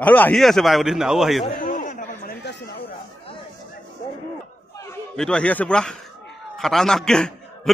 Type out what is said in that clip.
আৰু আহি আছে বাই, আৰু আহি আছে, এইটো আহি আছে পুৰা খাতাৰনাককে।